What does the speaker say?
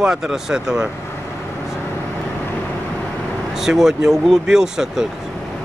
С этого сегодня углубился тут.